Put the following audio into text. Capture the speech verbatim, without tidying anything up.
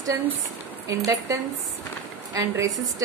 Inductance and resistance.